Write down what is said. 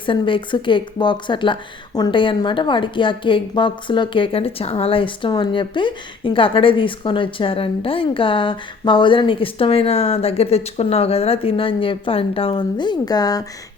And bakes cake box అట్లా ఉంటాయి అన్నమాట. వాడికి ఆ కేక్ బాక్స్లో కేక్ అంటే చాలా ఇష్టం అని చెప్పి ఇంకా అక్కడే తీసుకొని వచ్చారంట. ఇంకా మా వదిన నీకు ఇష్టమైన దగ్గర తెచ్చుకున్నావు కదరా తిను అని చెప్పి అంటా ఉంది. ఇంకా.